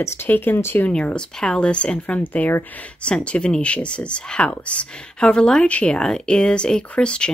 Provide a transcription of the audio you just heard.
It's taken to Nero's palace and from there sent to Vinicius's house. However, Lygia is a Christian.